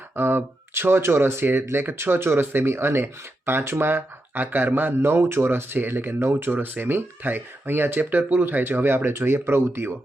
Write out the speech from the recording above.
6 ચોરસ છે, એટલે કે 6 ચોરસ સેમી અને પાંચમા આકારમાં 9 ચોરસ છે, એટલે કે 9 ચોરસ સેમી થાય. અહીંયા ચેપ્ટર પૂરું થાય છે. હવે આપણે જોઈએ પ્રવૃત્તિઓ.